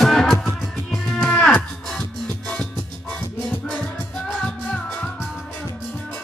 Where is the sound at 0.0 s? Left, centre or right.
Centre.